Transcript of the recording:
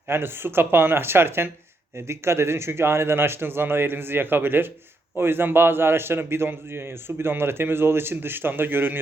Yani su kapağını açarken dikkat edin çünkü aniden açtığınız zaman o elinizi yakabilir. O yüzden bazı araçların su bidonları temiz olduğu için dıştan da görünüyor.